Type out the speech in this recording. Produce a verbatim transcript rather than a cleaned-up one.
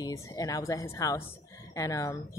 And I was at his house, and um, he